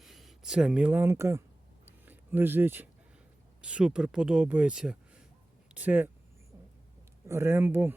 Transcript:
Це Міланка лежить. Супер подобається. Це Рембо.